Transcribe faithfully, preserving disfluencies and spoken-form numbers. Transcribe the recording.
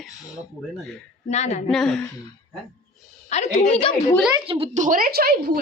ওরা পড়ে না যায়। না না না। না। হ্যাঁ। আরে তুমি তো ভুলে ধরেছই ভুল।